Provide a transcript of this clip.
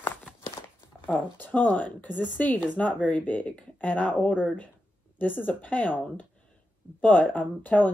A ton, because this seed is not very big. And I ordered, this is a pound, but I'm telling